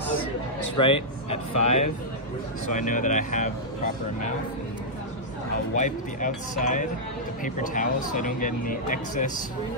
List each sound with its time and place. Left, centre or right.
0.7 s speech: centre
5.8 s speech: left